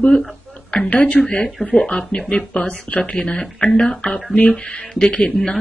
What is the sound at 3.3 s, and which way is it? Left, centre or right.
Speech, left.